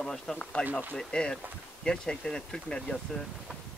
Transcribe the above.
Savaştan kaynaklı eğer gerçekten de Türk medyası.